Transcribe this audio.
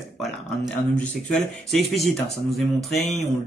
Voilà, un objet sexuel, c'est explicite, hein, ça nous est montré, on le